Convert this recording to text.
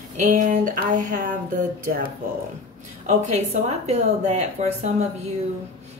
And I have the Devil. Okay, so I feel that for some of you,